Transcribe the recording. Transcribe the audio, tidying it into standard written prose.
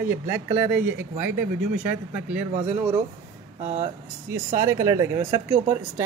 ये black colour है, ये एक वाइट है। वीडियो में शायद इतना क्लियर वाज़े ना हो रहा हो। ये सारे कलर लगे हुए हैं, सबके ऊपर।